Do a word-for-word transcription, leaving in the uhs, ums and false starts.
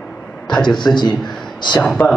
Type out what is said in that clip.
他就自己想办。